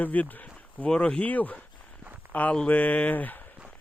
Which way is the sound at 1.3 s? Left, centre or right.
Left.